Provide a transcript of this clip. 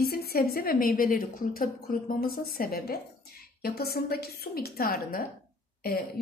Bizim sebze ve meyveleri kurutmamızın sebebi yapısındaki su miktarını